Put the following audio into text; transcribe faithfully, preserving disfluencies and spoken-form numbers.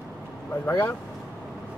Mais devagar.